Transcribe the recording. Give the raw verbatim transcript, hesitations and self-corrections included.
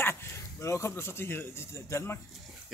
Hvornår kom du så til, til Danmark?